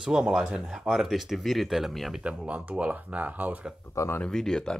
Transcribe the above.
Suomalaisen artistin viritelmiä, mitä mulla on tuolla, nämä hauskat videot tai.